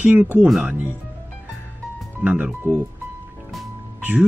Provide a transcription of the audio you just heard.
品コーナーに、なんだろう、こう、